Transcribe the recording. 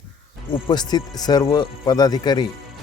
उपस्थित सर्व पदाधिकारी.